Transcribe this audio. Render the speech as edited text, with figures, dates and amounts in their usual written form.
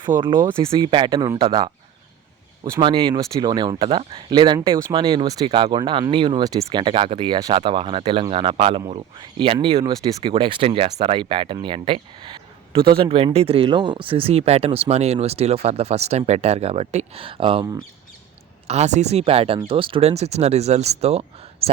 4లో CCE pattern ఉంటుందా, ఉస్మానియా యూనివర్సిటీలోనే ఉంటుందా, లేదంటే ఉస్మానియా యూనివర్సిటీ కాకుండా అన్ని యూనివర్సిటీస్కి, అంటే కాకతీయ, శాతవాహన, తెలంగాణ, పాలమూరు ఈ అన్ని యూనివర్సిటీస్కి కూడా ఎక్స్టెండ్ చేస్తారా ఈ ప్యాటర్న్ని? అంటే 2023లో సిసిఈ ప్యాటర్న్ ఉస్మానియా యూనివర్సిటీలో for the first time పెట్టారు కాబట్టి ఆ సీసీఈ ప్యాటర్న్తో స్టూడెంట్స్ ఇచ్చిన రిజల్ట్స్తో.